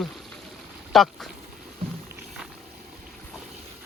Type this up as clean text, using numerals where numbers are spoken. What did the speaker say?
टक।